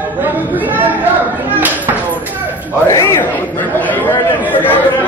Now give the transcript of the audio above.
Damn.